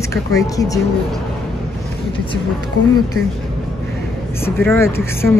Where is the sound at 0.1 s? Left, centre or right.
Centre.